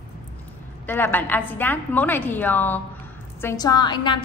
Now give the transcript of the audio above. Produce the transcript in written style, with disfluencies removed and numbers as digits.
Đây là bản Adidas. Mẫu này thì dành cho anh nam.